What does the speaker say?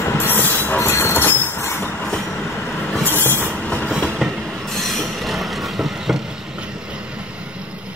(no speech)